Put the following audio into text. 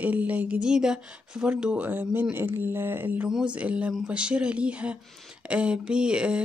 الجديدة، فبرضو من الرموز المبشرة ليها.